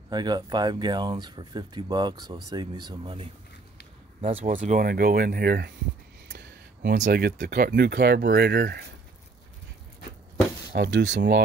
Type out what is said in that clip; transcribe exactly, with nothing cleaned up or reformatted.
I got five gallons for fifty bucks, so save me some money. That's what's going to go in here. Once I get the car new carburetor, I'll do some log.